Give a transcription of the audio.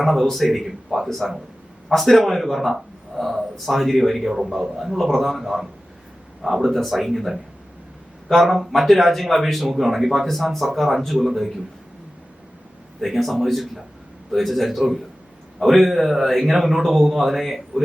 വ്യവസ്ഥയായിരിക്കും പാകിസ്ഥാനുള്ളത്. അസ്ഥിരമായൊരു ഭരണ സാഹചര്യമായിരിക്കും അവിടെ ഉണ്ടാകുന്നത്. അതിനുള്ള പ്രധാന കാരണം അവിടുത്തെ സൈന്യം തന്നെയാണ്. കാരണം മറ്റു രാജ്യങ്ങളെ അപേക്ഷിച്ച് നോക്കുകയാണെങ്കിൽ പാകിസ്ഥാൻ സർക്കാർ 5 കൊല്ലം തികയ്ക്കില്ല, തികയ്ക്കാൻ സമ്മതിച്ചിട്ടില്ല, തികച്ച ചരിത്രവുമില്ല. അവര് എങ്ങനെ മുന്നോട്ട് പോകുന്നു അതിനെ ഒരു